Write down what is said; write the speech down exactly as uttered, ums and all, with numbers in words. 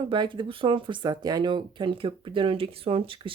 Belki de bu son fırsat. Yani o hani köprüden önceki son çıkış.